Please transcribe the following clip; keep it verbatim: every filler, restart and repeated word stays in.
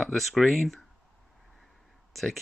The screen, take